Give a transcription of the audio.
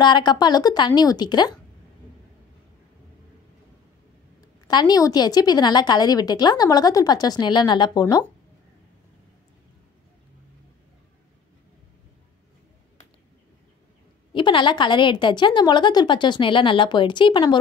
அரை கப் அளவுக்கு தண்ணி ஊற்றிக்கிறேன். தண்ணி ஊற்றியாச்சு. இப்போ இதை நல்லா கலரி விட்டுக்கலாம். அந்த மிளகாத்தூள் பச்சை வாசனை எல்லாம் நல்லா போகணும். இப்போ நல்லா கலரி எடுத்தாச்சு. அந்த மிளகாத்தூள் பச்சை வாசனை எல்லாம் நல்லா போயிடுச்சு. இப்போ நம்ம